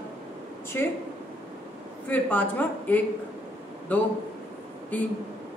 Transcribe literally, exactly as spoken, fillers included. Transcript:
छः, फिर पांचवा एक दो तीन।